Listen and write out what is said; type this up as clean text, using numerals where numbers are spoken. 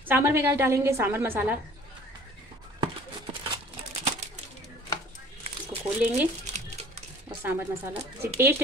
सांभर में गाइस डालेंगे सांभर मसाला, इसको खोल लेंगे और सांभर मसाला टेस्ट।